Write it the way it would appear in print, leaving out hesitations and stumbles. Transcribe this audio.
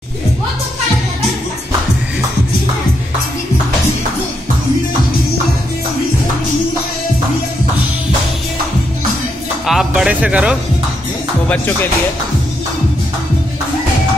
आप बड़े से करो, वो बच्चों के लिए।